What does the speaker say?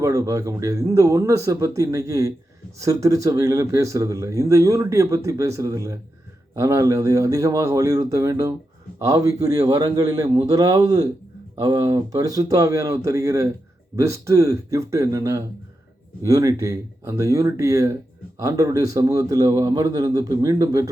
பார்க்க முடியாது. இந்த ஒன்னஸை பற்றி இன்றைக்கி திருச்சபைகளில் பேசுகிறதில்ல, இந்த யூனிட்டியை பற்றி பேசுகிறதில்ல. ஆனால் அதை அதிகமாக வலியுறுத்த வேண்டும். ஆவிக்குரிய வரங்களிலே முதலாவது பரிசுத்த ஆவியானவர் தருகிற பெஸ்ட்டு கிஃப்ட் என்னென்னா யூனிட்டி. அந்த யூனிட்டியை ஆண்டவருடைய சமூகத்தில் அமர்ந்திருந்து மீண்டும் பெற்று.